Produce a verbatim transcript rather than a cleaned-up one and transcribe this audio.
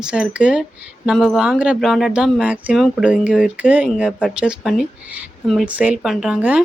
இருக்கு. நம்ம வாங்குற பிராண்டட் தான் மேக்ஸிமம் கூட இங்க இருக்கு. இங்க பர்ச்சேஸ் பண்ணி நம்மளுக்கு சேல் பண்றாங்க.